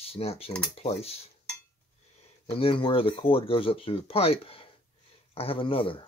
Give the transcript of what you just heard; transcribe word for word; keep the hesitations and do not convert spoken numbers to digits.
Snaps into place. And then where the cord goes up through the pipe, I have another.